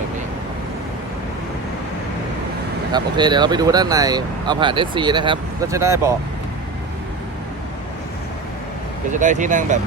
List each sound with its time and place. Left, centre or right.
2.9 s speech: centre
9.1 s speech: right